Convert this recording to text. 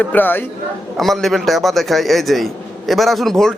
প্রায় আমার লেভেলটা আবার দেখাই, এই যেই। এবার আসুন।